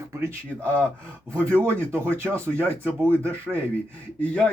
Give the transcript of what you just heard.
Причин. А в Вавилоні того часу яйця були дешеві. І я.